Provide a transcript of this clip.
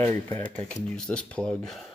Battery pack, I can use this plug.